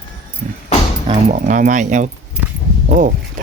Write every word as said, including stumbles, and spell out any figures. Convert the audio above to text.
เอาหมองเอาไม้เอา โอ้.